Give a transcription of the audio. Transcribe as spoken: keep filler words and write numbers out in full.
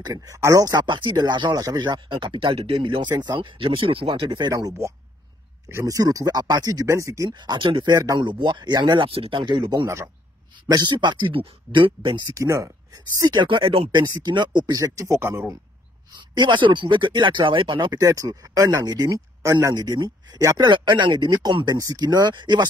Alors, c'est à partir de l'argent, là, j'avais déjà un capital de deux millions cinq cents. Je me suis retrouvé en train de faire dans le bois. Je me suis retrouvé à partir du bensikin en train de faire dans le bois et en un laps de temps, j'ai eu le bon argent. Mais je suis parti d'où? De bensikineur. Si quelqu'un est donc bensikineur objectif au Cameroun, il va se retrouver qu'il a travaillé pendant peut-être un an et demi, un an et demi, et après le un an et demi comme bensikineur, il va